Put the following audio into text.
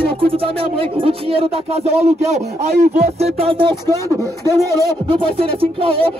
Eu cuido da minha mãe, o dinheiro da casa é o aluguel. Aí você tá moscando, demorou, meu parceiro é sem caô.